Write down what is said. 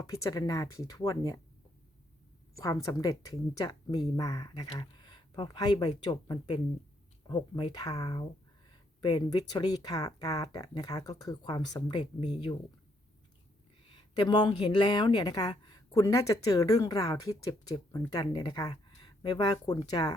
พิจารณาถี่ถ้วนเนี่ย ความสำเร็จถึงจะมีมานะคะ เพราะไพ่ใบจบมันเป็น 6 ไม้เท้า เป็น Victory Card นะคะ ก็คือความสำเร็จมีอยู่ แต่มองเห็นแล้วเนี่ยนะคะ คุณน่าจะเจอเรื่องราวที่เจ็บๆเหมือนกันเนี่ยนะคะ ไม่ว่าคุณจะ